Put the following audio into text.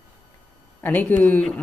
អានេះគឺ។